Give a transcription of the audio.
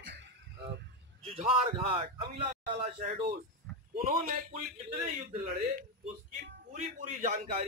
जुझार घाट, अमिला नाला शहडोल, उन्होंने कुल कितने युद्ध लड़े उसकी पूरी पूरी जानकारी।